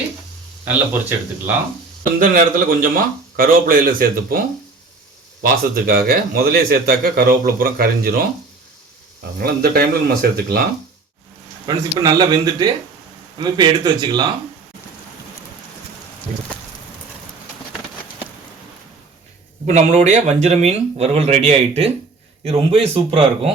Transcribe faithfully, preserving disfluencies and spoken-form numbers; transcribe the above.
நல்லா பொரிச்சு எடுத்துக்கலாம். இந்த நேரத்தில் கொஞ்சமாக கருவேப்பிலையில் சேர்த்துப்போம் வாசத்துக்காக. முதலே சேர்த்தாக்கா கருவேப்பிலை பூரா கரிஞ்சிரும். அதனால் இந்த டைமில் நம்ம சேர்த்துக்கலாம். ஃப்ரெண்ட்ஸ், இப்போ நல்லா வெந்துட்டு நம்ம இப்போ எடுத்து வச்சுக்கலாம். இப்போ நம்மளுடைய வஞ்சிர மீன் வறுவல் ரெடி ஆகிட்டு இது ரொம்பவே சூப்பராக இருக்கும்.